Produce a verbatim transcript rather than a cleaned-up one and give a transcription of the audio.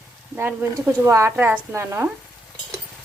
దాని గురించి కొంచెం వాటర్ వేస్తున్నాను.